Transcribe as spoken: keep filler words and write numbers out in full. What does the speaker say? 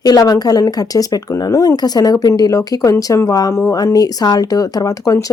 ఇలా వంకాయలన్నీ కట్ చేసి పెట్టుకున్నాను. ఇంకా శనగపిండిలోకి కొంచెం వాము, అన్ని సాల్ట్, తర్వాత కొంచెం.